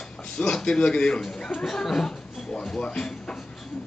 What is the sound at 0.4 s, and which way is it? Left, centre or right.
Speech, centre.